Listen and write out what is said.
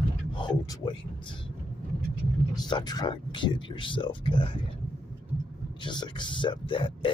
holds weight. Stop trying to kid yourself, guy. Just accept that.